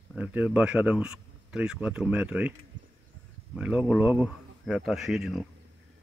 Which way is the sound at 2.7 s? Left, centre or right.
Right.